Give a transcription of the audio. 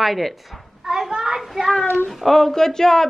Hide it. I got Oh, good job.